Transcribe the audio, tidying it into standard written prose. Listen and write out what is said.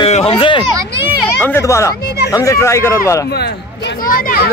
हमजे, हमजे दोबारा, हमजे ट्राई करो दोबारा।